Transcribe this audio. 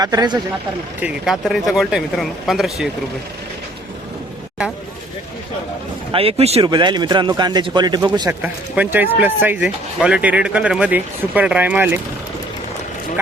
कातरणीचाच आहे? ठीक आहे, कातरणीचा गोल्ट आहे मित्रांनो, 1501 रुपये. हा 2100 रुपये जाईल मित्रांनो. कांद्याची क्वालिटी बघू शकता, 45+ साईज आहे, क्वालिटी रेड कलरमध्ये, सुपर ड्राय माल आहे.